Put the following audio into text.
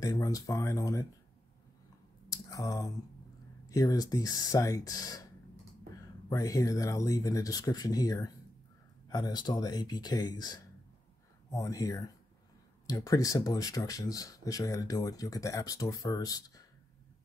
It runs fine on it. Here is the site right here that I'll leave in the description here, how to install the APKs on here. You know, pretty simple instructions to show you how to do it. You'll get the App Store first.